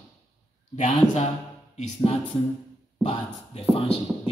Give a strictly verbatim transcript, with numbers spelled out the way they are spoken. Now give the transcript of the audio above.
The answer is nothing but the function.